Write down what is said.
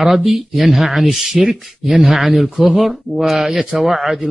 عربي ينهى عن الشرك، ينهى عن الكفر، ويتوعد.